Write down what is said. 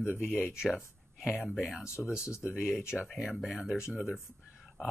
The VHF ham band. So this is the VHF ham band. There's another